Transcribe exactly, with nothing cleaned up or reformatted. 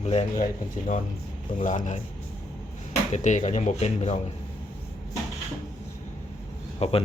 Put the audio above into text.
มื้อแลงเอื้อยเพิ่นสินอนเบิ่งหลานให้ แต่เต้ก็ยังบ่เป็นพี่น้อง เพราะเพิ่น